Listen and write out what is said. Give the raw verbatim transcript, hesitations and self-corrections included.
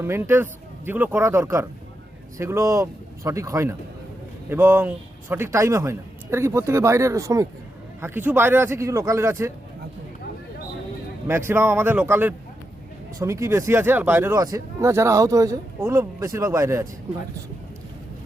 Maintenance যেগুলো করা দরকার সেগুলো সঠিক হয় না এবং সঠিক টাইমে হয় না। এটা কি প্রত্যেকে বাইরের শ্রমিক? হ্যাঁ, কিছু বাইরে আছে, কিছু লোকালের আছে। ম্যাক্সিমাম আমাদের লোকালের শ্রমিকই বেশি আছে, আর বাইরেরও আছে। না, যারা আহত হয়েছে? ওগুলো বেশিরভাগ বাইরে আছে। বাইরের শ্রমিক।